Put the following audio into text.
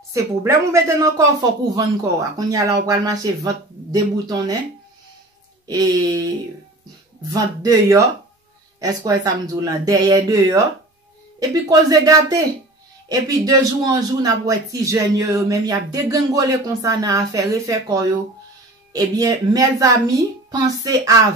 Se pwoblèm ou mete nan kò w, fòk ou vann kò a. Kounye a la ou pral mache vant deboutonnen, e vant deyò, èske w wè sa m di w lan, dèyè deyò, epi koze gate. Epi de jou an jou n ap wè ti jèn yo, yo menm y ap degrengole konsa nan afè refè kò yo. Ebyen, mèzami, panse a.